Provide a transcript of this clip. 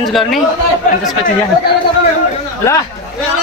गर्ने अनि त्यसपछि जाने। ल।